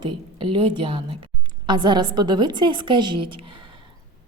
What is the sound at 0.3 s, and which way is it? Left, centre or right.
A woman's voice, right.